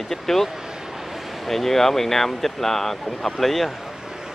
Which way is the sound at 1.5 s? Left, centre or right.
Centre.